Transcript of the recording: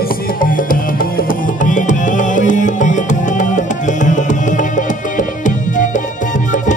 सिद्धि लावो विनायक।